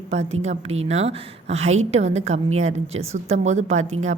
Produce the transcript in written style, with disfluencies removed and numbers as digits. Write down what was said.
பார்த்திங்க அப்படின்னா ஹைட்டு வந்து கம்மியாக இருந்துச்சு. சுற்றும் போது பார்த்திங்க.